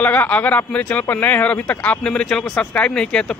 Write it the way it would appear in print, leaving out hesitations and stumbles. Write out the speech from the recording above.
लगा। अगर आप मेरे चैनल पर नए हैं और अभी तक आपने मेरे चैनल को सब्सक्राइब नहीं किया तो।